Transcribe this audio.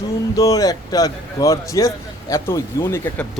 সুন্দর একটা গর্জিয়াস এত ইউনিক একটা।